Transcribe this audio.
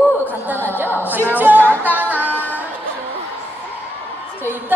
간단하죠? 係咪好簡單啊？ 저 이따.